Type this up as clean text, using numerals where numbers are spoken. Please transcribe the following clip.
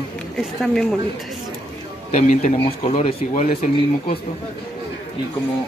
Están bien bonitas. También tenemos colores, igual es el mismo costo. Y como